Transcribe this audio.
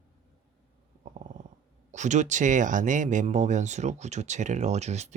구조체 안에 멤버 변수로 구조체를 넣어줄 수도.